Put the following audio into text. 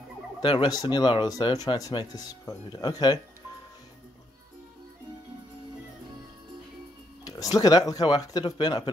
Don't rest on your laurels though. Trying to make this part of it. Okay. Let's look at that. Look how active I've been. I've been